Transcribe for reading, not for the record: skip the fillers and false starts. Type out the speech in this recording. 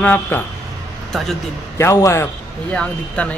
आपका? ताजुद्दीन। क्या हुआ है आप? ये आंख दिखता नहीं।